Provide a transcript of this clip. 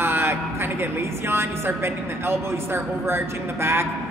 Kind of get lazy on. You start bending the elbow, you start overarching the back.